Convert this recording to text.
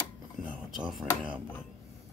No, it's off right now, but.